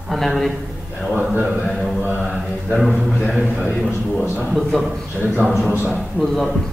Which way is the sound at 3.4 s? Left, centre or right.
Right.